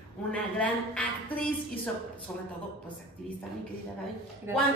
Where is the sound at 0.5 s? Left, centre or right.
Centre.